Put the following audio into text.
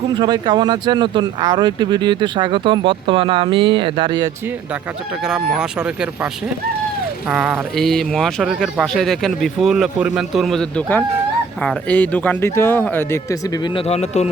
সবাই কেমন আছেন? নতুন আরও একটি ভিডিওতে স্বাগতম। বর্তমানে আমি দাঁড়িয়ে আছি ঢাকা চট্টগ্রাম মহাসড়কের পাশে। আর এই মহাসড়কের পাশে দেখেন বিপুল পরিমাণ তরমুজের দোকান। আর এই দোকানটিতেও দেখতেছি বিভিন্ন ধরনের তরমুজ।